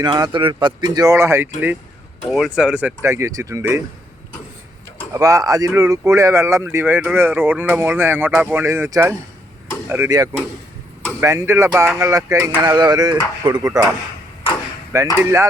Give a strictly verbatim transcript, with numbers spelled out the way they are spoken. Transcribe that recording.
ഇതിനകത്തൊരു പത്തിഞ്ചോളം ഹൈറ്റിൽ ഹോൾസ് അവർ സെറ്റാക്കി വെച്ചിട്ടുണ്ട്. അപ്പോൾ അതിനുള്ളിൽ കൂടി ആ വെള്ളം ഡിവൈഡർ റോഡിന്റെ മുകളിൽ നിന്ന് എങ്ങോട്ടാണ് പോകേണ്ടതെന്ന് വെച്ചാൽ റെഡിയാക്കും. ബെൻഡുള്ള ഭാഗങ്ങളിലൊക്കെ ഇങ്ങനെ അത് അവർ കൊടുക്കും കേട്ടോ. ബെൻഡില്ലാത്ത.